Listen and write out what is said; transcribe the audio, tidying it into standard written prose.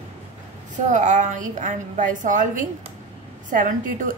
So if I'm by solving 70 to